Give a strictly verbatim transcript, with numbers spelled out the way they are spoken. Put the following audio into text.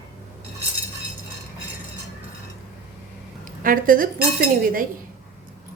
அடுத்தது பூசணி விதை.